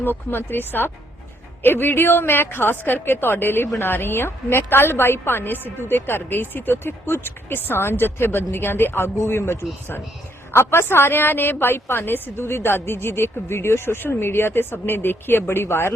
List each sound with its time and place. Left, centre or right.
0.0 s a woman's voice: left